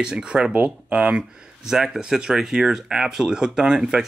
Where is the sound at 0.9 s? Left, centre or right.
Right.